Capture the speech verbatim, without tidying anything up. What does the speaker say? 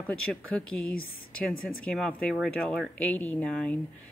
Chocolate chip cookies, ten cents came off. They were a dollar eighty-nine.